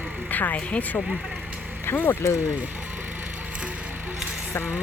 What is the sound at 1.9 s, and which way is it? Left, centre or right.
Speech, left.